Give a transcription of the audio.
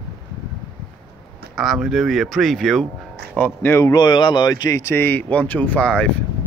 And I'm going to do you a preview on new Royal Alloy GT 125.